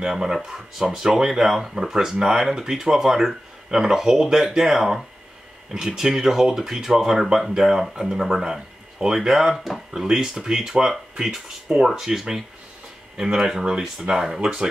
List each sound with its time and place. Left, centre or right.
0.0 s speech: centre